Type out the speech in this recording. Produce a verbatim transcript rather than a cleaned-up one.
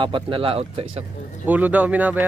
Apat na laot sa isang ulo daw minabaya.